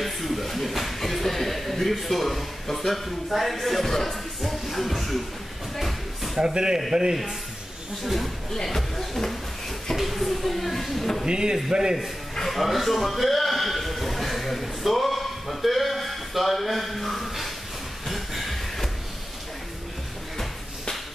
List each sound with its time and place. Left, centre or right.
0.0 s speech: centre
5.8 s a sound: centre
6.4 s speech: right
8.0 s speech: centre
11.2 s speech: right
12.4 s a man's voice: centre
18.0 s a sound: centre